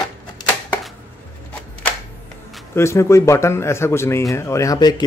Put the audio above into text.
तो इसमें कोई बटन ऐसा कुछ नहीं है और यहाँ पे एक